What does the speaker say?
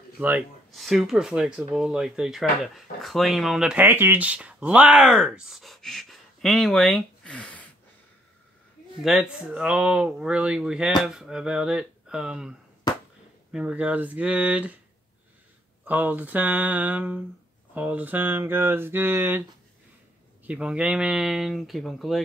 Like super flexible, like they try to claim on the package. Liars! Anyway, that's all really we have about it. Remember, God is good. All the time. All the time, God is good. Keep on gaming. Keep on collecting.